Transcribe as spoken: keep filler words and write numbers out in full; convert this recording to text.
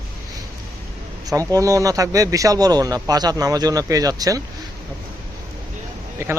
সম্পূর্ণ ওড়না থাকবে, বিশাল বড় ওড়না, পাঁচ হাত নামাজ ওড়না পেয়ে যাচ্ছেন এখানে।